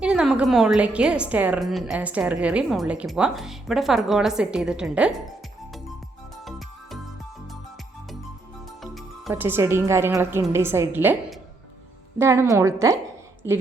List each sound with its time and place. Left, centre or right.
0.0 s a woman's voice: centre
8.8 s a woman's voice: centre